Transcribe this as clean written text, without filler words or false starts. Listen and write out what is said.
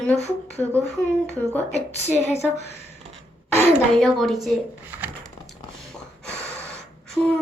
훅 불고 흥 불고 에치 해서 날려버리지.